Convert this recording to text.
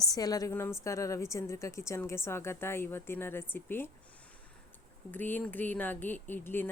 ಎಲ್ಲರಿಗೂ ನಮಸ್ಕಾರ. ರವಿಚಂದ್ರಿಕಾ ಕಿಚನ್ಗೆ ಸ್ವಾಗತ. ಇವತ್ತಿನ ರೆಸಿಪಿ ಗ್ರೀನ್ ಗ್ರೀನಾಗಿ ಇಡ್ಲಿನ.